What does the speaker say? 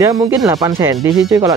Ya mungkin 8 cm sih cuy kalau